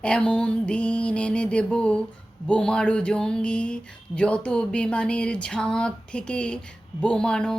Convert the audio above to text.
এমন দিন এনে দেব বোমারু জঙ্গি, যত বিমানের ঝাঁক থেকে বোমানো।